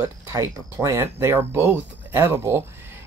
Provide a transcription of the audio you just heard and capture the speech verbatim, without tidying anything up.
Type plant. They are both edible.